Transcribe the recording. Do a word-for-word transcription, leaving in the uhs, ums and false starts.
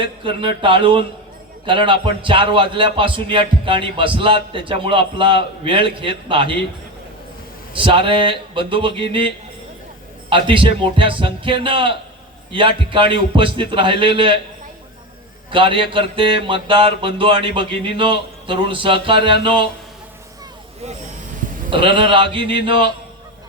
करणं टाळून, कारण आपण चार वाजल्यापासून या ठिकाणी बसलात, त्याच्यामुळं आपला वेळ घेत नाही. सारे बंधू भगिनी, अतिशय मोठ्या संख्येनं या ठिकाणी उपस्थित राहिलेले कार्यकर्ते, मतदार बंधू आणि भगिनीनो, तरुण सहकार्यानो, रणरागिणीनो.